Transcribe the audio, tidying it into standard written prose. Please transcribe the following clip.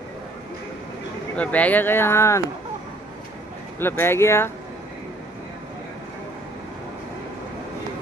तुला बॅग्या काय हान, तुला बॅग्या.